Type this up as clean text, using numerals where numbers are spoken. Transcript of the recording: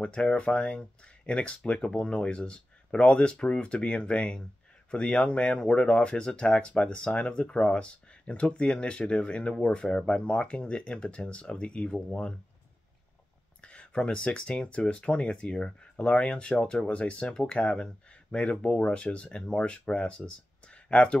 With terrifying, inexplicable noises. But all this proved to be in vain, for the young man warded off his attacks by the sign of the cross and took the initiative in the warfare by mocking the impotence of the evil one. From his 16th to his 20th year, Hilarion's shelter was a simple cabin made of bulrushes and marsh grasses. After